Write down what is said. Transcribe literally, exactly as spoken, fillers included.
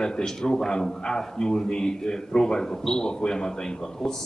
És próbálunk átnyúlni, próbáljuk a próba folyamatainkat.